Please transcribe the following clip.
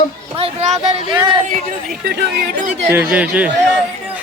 My brother. K K K?